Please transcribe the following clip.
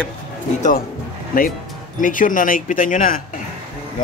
Dito. Make sure na nahigpitan nyo na.